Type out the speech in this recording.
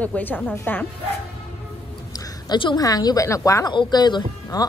Quế trắng tháng 8. Nói chung hàng như vậy là quá là ok rồi. Đó.